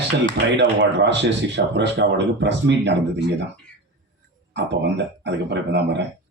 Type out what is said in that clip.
National pride award, Rashtriya Shiksha Puraskar அவார்டுக்கு press meet நடந்தது இங்கே தான். அப்போ வந்தேன். அதுக்கப்புறம் இப்போ தான் வரேன்.